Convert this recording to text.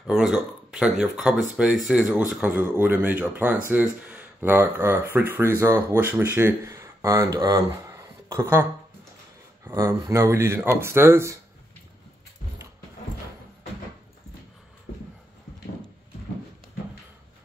Everyone's got plenty of cupboard spaces. It also comes with all the major appliances like fridge, freezer, washing machine and cooker. Now we're leading upstairs.